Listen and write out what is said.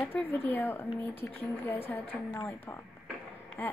Separate video of me teaching you guys how to Nolli Pop.